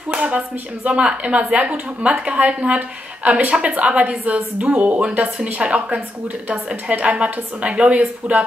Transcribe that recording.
Puder, was mich im Sommer immer sehr gut matt gehalten hat. Ich habe jetzt aber dieses Duo und das finde ich halt auch ganz gut. Das enthält ein mattes und ein glowiges Puder.